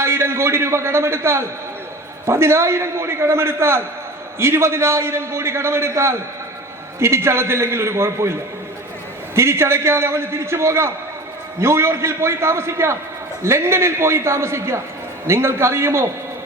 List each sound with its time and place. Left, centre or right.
0.0 s a man's voice: right
9.3 s a man's voice: right